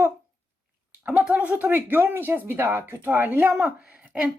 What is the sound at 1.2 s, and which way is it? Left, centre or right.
A woman's voice, right.